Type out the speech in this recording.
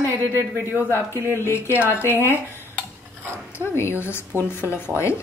Unedited videos आपके लिए लेके आते हैं। So we use a spoonful of oil.